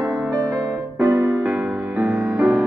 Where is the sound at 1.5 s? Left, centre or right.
Centre.